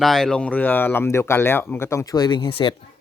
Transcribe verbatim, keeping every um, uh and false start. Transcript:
ได้ลงเรือลำเดียวกันแล้ว มันก็ต้องช่วยวิ่งให้เสร็จ